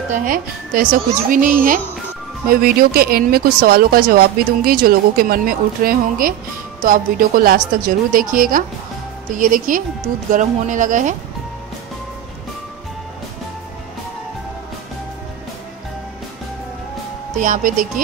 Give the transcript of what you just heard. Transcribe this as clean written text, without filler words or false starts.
है, तो ऐसा कुछ भी नहीं है। मैं वीडियो के एंड में कुछ सवालों का जवाब भी दूंगी जो लोगों के मन में उठ रहे होंगे, तो आप वीडियो को लास्ट तक ज़रूर देखिएगा। तो ये देखिए दूध गर्म होने लगा है। तो यहाँ पे देखिए।